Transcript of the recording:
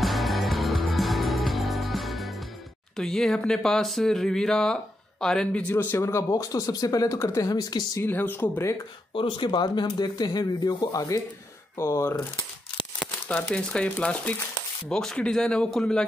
तो ये है अपने पास रिवीरा RNB 07 का बॉक्स। तो सबसे पहले तो करते हैं हम इसकी सील है उसको ब्रेक, और उसके बाद में हम देखते हैं वीडियो को आगे और उतारते हैं इसका ये प्लास्टिक। बॉक्स की डिज़ाइन है वो कुल मिला।